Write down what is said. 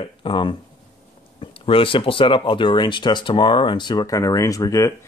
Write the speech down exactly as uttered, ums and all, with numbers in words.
Um, really simple setup. I'll do a range test tomorrow and see what kind of range we get.